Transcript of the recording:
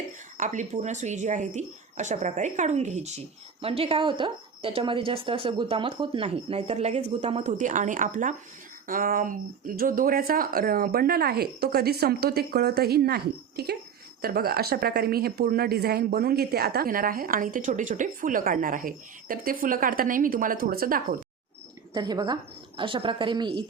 आपली पूर्ण सुई जी आहे ती अशा प्रकारे काढून घ्यायची. म्हणजे काय होतं, त्याच्यामध्ये जास्त असं गुतामत होत नाही, नाहीतर लगेच गुतामत होते आणि आपला जो दोऱ्याचा बंडल आहे तो कधी संपतो ते कळतही नाही. ठीक आहे, तर बघा अशा प्रकारे मी हे पूर्ण डिझाईन बनवून घेते. आता घेणार आहे आणि ते छोटे छोटे फुलं काढणार आहे. तर ते फुलं काढतानाही मी तुम्हाला थोडंसं दाखवते. तर हे बघा, अशा प्रकारे मी.